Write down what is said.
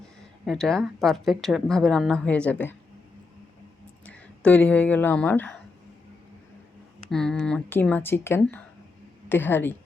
এটা পারফেক্টভাবে রান্না হয়ে যাবে। তৈরি হয়ে গেল আমার কিমা চিকেন তেহারি।